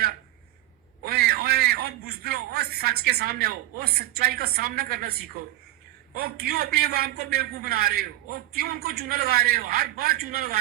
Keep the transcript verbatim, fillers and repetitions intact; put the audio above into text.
ओए ओए ओ बुज़दिलो, ओ सच के सामने हो, ओ सच्चाई का सामना करना सीखो। ओ क्यों अपनी अवाम को बेवकूफ बना रहे हो? ओ क्यों उनको चूना लगा रहे हो? हर बार चूना लगा।